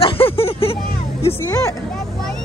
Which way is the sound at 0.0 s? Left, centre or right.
Left.